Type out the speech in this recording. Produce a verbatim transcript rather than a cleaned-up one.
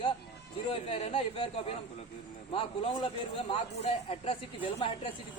Zero FIR అయినా FIR copy అయినా మా కులంలో పేరు మీద మాకు కూడా అట్రాసిటీ, వెలమ అట్రాసిటీ.